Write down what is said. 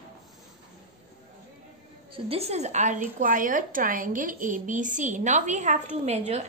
So this is our required triangle ABC. Now we have to measure